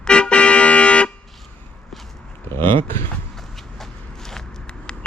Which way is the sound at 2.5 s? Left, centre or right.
Left.